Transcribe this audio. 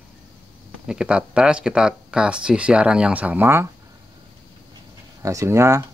Ini kita tes, kita kasih siaran yang sama, hasilnya.